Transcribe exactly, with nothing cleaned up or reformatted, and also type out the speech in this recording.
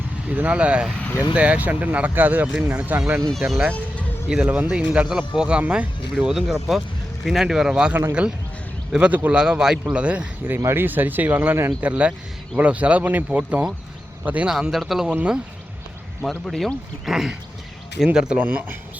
இதனால் எந்த ஆக்சிடெண்ட்டும் நடக்காது அப்படின்னு நினச்சாங்களான்னு தெரில. இதில் வந்து இந்த இடத்துல போகாமல் இப்படி ஒதுங்குறப்போ பின்னாடி வர வாகனங்கள் விபத்துக்குள்ளாக வாய்ப்புள்ளது. இதை மறுபடியும் சரி செய்வாங்களான்னு எனக்கு தெரில. இவ்வளோ செலவு பண்ணி போட்டோம். பார்த்திங்கன்னா அந்த இடத்துல ஒன்று, மறுபடியும் இந்த இடத்துல ஒன்று.